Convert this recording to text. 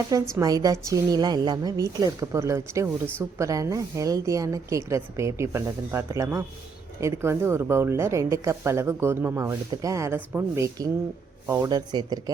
Friends, மைதா சீனிலாம் இல்லாமல் வீட்டில் இருக்க பொருளை வச்சுட்டு ஒரு சூப்பரான ஹெல்த்தியான கேக் ரெசிபி எப்படி பண்ணுறதுன்னு பார்த்துடலாமா? இதுக்கு வந்து ஒரு பவுலில் 2 கப் அளவு கோதுமை மாவு எடுத்திருக்கேன். அரை spoon baking powder சேர்த்துருக்கேன்.